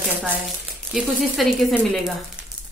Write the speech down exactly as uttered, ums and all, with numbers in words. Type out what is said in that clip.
कैसा है। ये कुछ इस तरीके से मिलेगा।